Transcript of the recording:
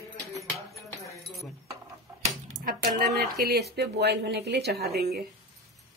अब 15 मिनट के लिए इस पे बॉयल होने के लिए चढ़ा देंगे।